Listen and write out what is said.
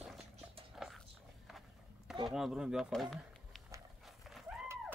باقوم برون بیا فایزه.